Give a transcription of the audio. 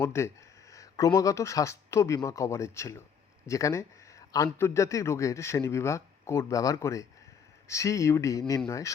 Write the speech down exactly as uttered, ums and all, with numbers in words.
মধ্যে ক্রমাগত স্বাস্থ্য বিমা কভারেজ ছিল, যেখানে আন্তর্জাতিক রোগের শ্রেণীবিভাগ কোড ব্যবহার করে সিইউডি নির্ণয়।